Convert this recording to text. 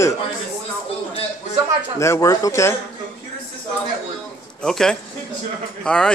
Network, okay. Computer system networking. Okay. All right.